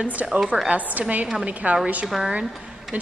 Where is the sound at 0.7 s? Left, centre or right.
Right.